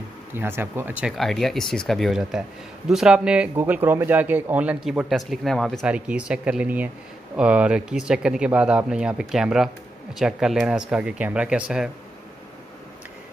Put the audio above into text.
तो यहाँ से आपको अच्छा एक आइडिया इस चीज़ का भी हो जाता है। दूसरा, आपने गूगल क्रोम में जाके एक online keyboard test लिखना है, वहाँ पे सारी कीज़ चेक कर लेनी है और कीज़ चेक करने के बाद आपने यहाँ पे कैमरा चेक कर लेना है इसका कि कैमरा कैसा है।